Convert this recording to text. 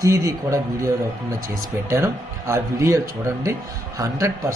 ప్రతిదీ కూడా వీడియో రూపంలో చేసి పెట్టాను. ఆ వీడియో చూడండి. 100%